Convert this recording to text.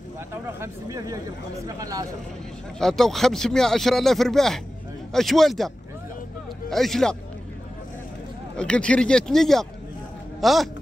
عطاونا 500 فيها 500 قل 10. عطاوك 510,000 رباح. اش والده؟ عشله. قلت لي جات نيه. ها؟